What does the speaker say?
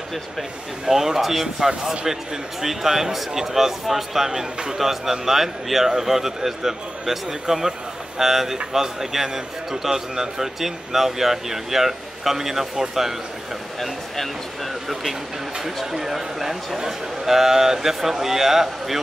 Our team participated in 3 times. It was first time in 2009. We are awarded as the best newcomer, and it was again in 2013. Now we are here. We are coming in 4 times. And looking in the future, do you have plans yet? Definitely, yeah. We